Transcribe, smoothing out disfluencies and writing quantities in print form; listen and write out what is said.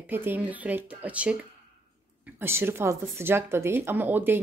Peteğim de sürekli açık. Aşırı fazla sıcak da değil ama o denge.